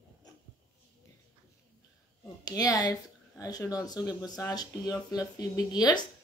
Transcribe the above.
Okay, I should also give massage to your fluffy big ears.